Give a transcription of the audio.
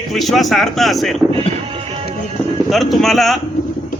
विश्वासार्हता असेल तर तुम्हाला.